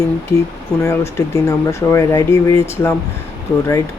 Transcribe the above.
ঠিক 15ই আগস্টের দিন আমরা সবাই রাইডে বেরিয়েছিলাম। তো রাইড।